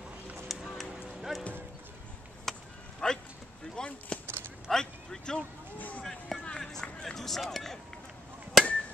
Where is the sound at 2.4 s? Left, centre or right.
Centre.